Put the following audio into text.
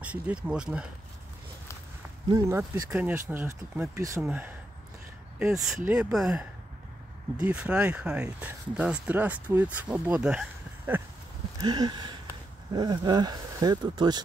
Сидеть можно. Ну и надпись, конечно же, тут написано: Es lebe die Freiheit. Да здравствует свобода. Ага, это точно.